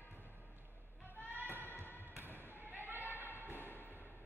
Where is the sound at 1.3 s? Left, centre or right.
Right.